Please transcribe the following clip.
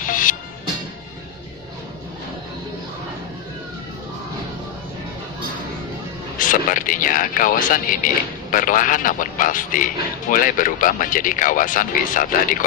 Sepertinya kawasan ini perlahan namun pasti mulai berubah menjadi kawasan wisata di